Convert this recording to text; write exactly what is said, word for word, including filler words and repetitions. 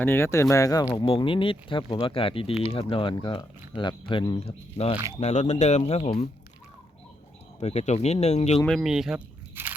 อันนี้ก็ตื่นมาก็หกโมงนิดๆครับผมอากาศดีๆครับนอนก็หลับเพลินครับนอนหน้ารถเหมือนเดิมครับผม เปิดกระจกนิดนึงยุงไม่มีครับ